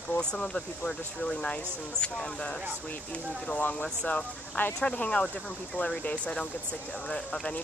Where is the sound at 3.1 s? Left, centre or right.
Left.